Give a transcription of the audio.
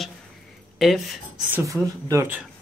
F04.